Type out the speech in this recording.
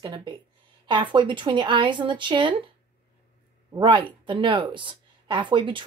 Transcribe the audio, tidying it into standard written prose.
Going to be halfway between the eyes and the chin, right, the nose. Halfway between